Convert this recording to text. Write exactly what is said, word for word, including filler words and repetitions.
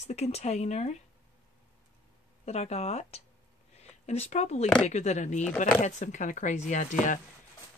The container that I got. And it's probably bigger than I need, but I had some kind of crazy idea.